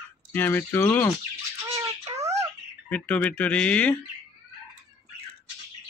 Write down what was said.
मियाँ मिट्टू, मिट्टू बिट्टूरी।